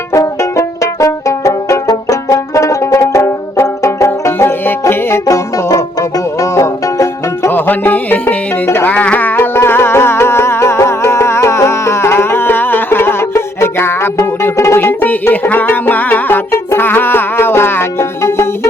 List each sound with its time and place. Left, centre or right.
0.1 s banjo: left
5.2 s music: left
7.5 s music: left